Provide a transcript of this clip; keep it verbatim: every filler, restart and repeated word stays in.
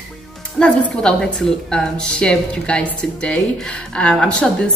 And that's basically what I wanted to um, share with you guys today. Um, I'm sure this